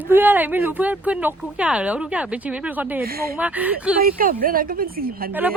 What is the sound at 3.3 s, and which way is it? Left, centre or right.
Speech, centre.